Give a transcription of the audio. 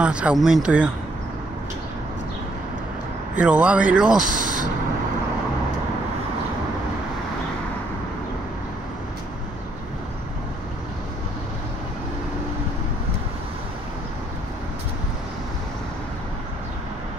Más aumento ya. Pero va veloz.